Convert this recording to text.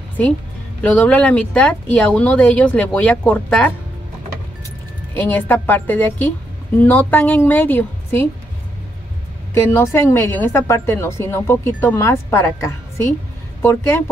¿Sí? Lo doblo a la mitad y a uno de ellos le voy a cortar en esta parte de aquí, no tan en medio, ¿sí? Que no sea en medio, en esta parte no, sino un poquito más para acá, ¿sí? ¿Por qué?